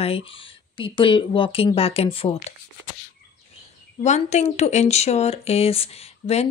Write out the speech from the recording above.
People walking back and forth. One thing to ensure is when